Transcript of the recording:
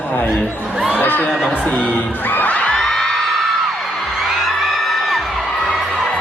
ไทยและเสื้อน้องซี